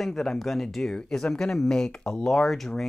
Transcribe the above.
Thing that I'm going to do is I'm going to make a large ring.